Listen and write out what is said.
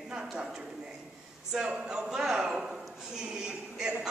Not Dr. Binet. So although he,